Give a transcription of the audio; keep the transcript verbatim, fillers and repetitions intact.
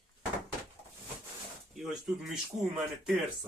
І ось тут в мішку у мене тирса.